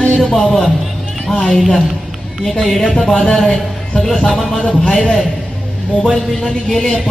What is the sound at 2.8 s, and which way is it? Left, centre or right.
A man's voice, left.